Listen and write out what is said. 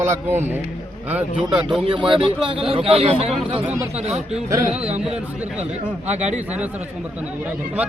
ಹಾಕೋನು ಜೂಟ ಡೋಂಗಿ ಮಾಡಿ. ಬರ್ತಾನೆ, ಆಂಬುಲೆನ್ಸ್ ಇರ್ತಲ್ಲ, ಆ ಗಾಡಿ ಸೈಲೆನ್ಸರ್ ಹಚ್ಕೊಂಡ್ ಬರ್ತಾನೆ ಊರಾಗ.